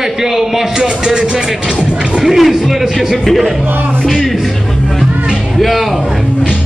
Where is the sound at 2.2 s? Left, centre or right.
Centre.